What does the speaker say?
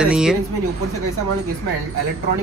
नहीं है। एक्सपीरियंस में नहीं, ऊपर से कैसा मालूम कि इसमें इलेक्ट्रॉनिक।